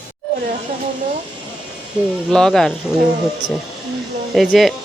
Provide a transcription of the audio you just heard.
Blogger উনি হচ্ছে। এই যে।